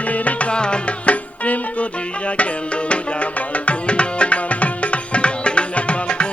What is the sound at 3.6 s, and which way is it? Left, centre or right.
Tabla, left.